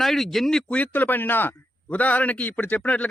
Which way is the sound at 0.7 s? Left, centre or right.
Left.